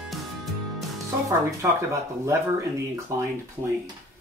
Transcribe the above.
So far we've talked about the lever and the inclined plane.